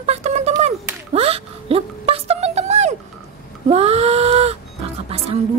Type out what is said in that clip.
Lepas teman-teman. Wah, lepas teman-teman. Wah, kakak pasang dulu.